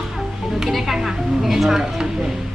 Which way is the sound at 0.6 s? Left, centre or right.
Centre.